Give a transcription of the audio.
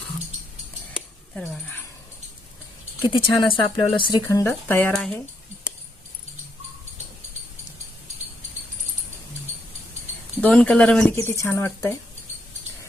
तर बघा किती छान असं आपल्याला श्रीखंड तयार आहे. दोन कलरमध्ये किती छान वाटतंय.